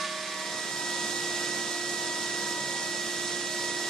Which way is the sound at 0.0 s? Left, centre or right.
Centre.